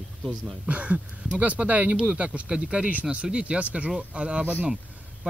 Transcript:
Кто знает. Ну, господа, я не буду так уж категорично судить, я скажу об одном.